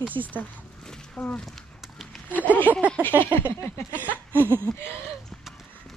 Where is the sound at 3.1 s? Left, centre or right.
Right.